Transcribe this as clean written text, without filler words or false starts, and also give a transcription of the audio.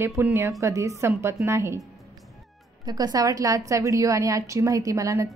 पुण्य कधीच संपत नाही. तर कसा वाटला आजचा व्हिडिओ आणि आजची माहिती मला नक्की.